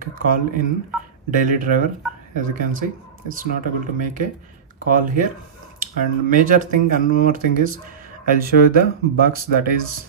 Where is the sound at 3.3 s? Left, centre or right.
Right.